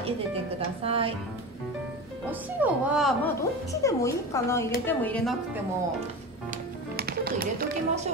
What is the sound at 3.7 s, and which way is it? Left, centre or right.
Speech, centre.